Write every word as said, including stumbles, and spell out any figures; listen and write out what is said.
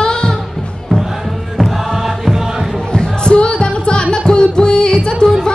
Sul dang cha na kul pui cha tun.